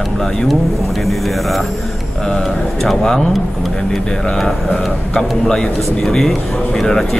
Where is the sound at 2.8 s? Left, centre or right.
Centre.